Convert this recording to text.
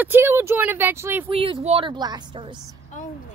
Tia will join eventually if we use water blasters. Only.